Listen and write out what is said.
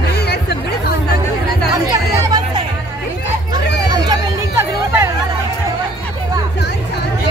आमच्या ग्रुपच आहे, आमच्या बिल्डिंगचा ग्रुप आहे.